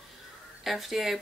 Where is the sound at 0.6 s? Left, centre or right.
Centre.